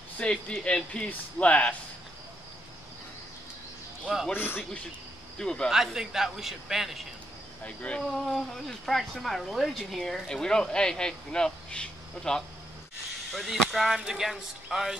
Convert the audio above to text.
Safety and peace last. Well, what do you think we should do about this? I think that we should banish him. I agree. Oh, I'm just practicing my religion here. Hey, we don't. Hey, no. Shh, no talk. For these crimes against our